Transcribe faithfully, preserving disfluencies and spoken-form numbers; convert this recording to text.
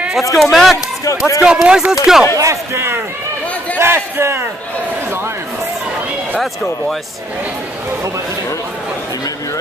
Let's go, Mac. Let's go, boys. Let's go. Let's go. Let's go. His arms. Let's go, boys. You may be right.